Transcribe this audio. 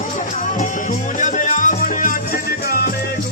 گونجدے آون اج جگارے۔